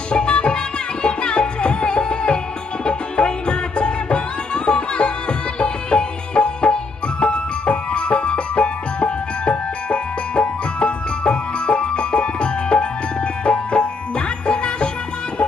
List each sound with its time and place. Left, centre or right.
0.1 s music: left